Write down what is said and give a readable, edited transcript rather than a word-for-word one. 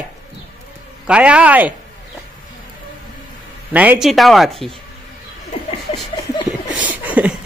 काय आय? नहीं चितावा थी।